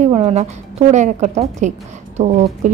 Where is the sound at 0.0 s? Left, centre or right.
Right.